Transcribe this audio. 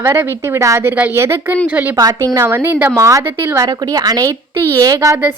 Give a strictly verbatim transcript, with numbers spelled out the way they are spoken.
தவற விட்டு விடாதீர்கள். எதுக்குன்னு சொல்லி பார்த்தீங்கன்னா வந்து இந்த மாதத்தில் வரக்கூடிய அனைத்து ஏகாதசி.